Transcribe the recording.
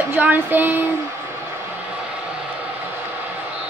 Jonathan.